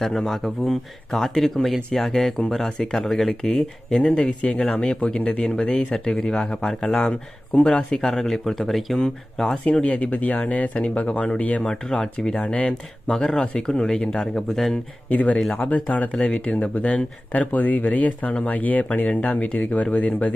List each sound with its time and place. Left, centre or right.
0.0 s speech: centre
4.1 s speech: left
5.4 s speech: centre
5.7 s speech: left
5.9 s speech: centre
9.8 s speech: left
11.6 s speech: centre
15.0 s speech: left